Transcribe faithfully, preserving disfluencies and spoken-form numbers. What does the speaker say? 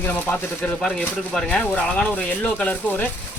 நம்ம பார்த்துட்டு இருக்கிறது பாருங்க, எப்படி இருக்கு பாருங்க. ஒரு அழகான ஒரு எல்லோ கலருக்கு ஒரு.